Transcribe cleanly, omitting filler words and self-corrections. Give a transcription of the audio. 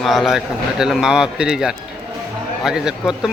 আলাইকুম। এটা হলো মাওয়া ফেরিঘাট। আগে যে কত।